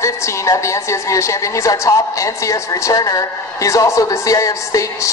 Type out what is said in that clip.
15 at the NCS Media Champion. He's our top NCS returner. He's also the CIF State